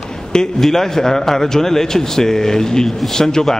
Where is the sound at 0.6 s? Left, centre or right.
Centre.